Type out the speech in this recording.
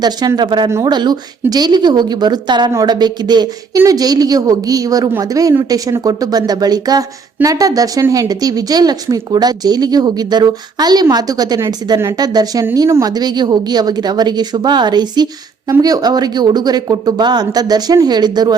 ದರ್ಶನ್ ರವರ ನೋಡಲು ಜೈಲಿಗೆ ಹೋಗಿ ಬರುತ್ತಾರಾ ನೋಡಬೇಕಿದೆ. ಇನ್ನು ಜೈಲಿಗೆ ಹೋಗಿ ಇವರು ಮದುವೆ ಇನ್ವಿಟೇಷನ್ ಕೊಟ್ಟು ಬಂದ ಬಳಿಕ ನಟ ದರ್ಶನ್ ಹೆಂಡತಿ ವಿಜಯಲಕ್ಷ್ಮಿ ಕೂಡ ಜೈಲಿಗೆ ಹೋಗಿದ್ದರು. ಅಲ್ಲಿ ಮಾತುಕತೆ ನಡೆಸಿದ ನಟ ದರ್ಶನ್, ನೀನು ಮದುವೆಗೆ ಹೋಗಿ ಅವರಿಗೆ ಶುಭ ಹಾರೈಸಿ ನಮಗೆ ಅವರಿಗೆ ಉಡುಗೊರೆ ಕೊಟ್ಟು ಬಾ ಅಂತ ದರ್ಶನ್ ಹೇಳಿದ್ದರು.